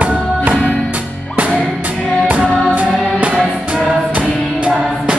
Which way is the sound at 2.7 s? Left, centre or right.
Right.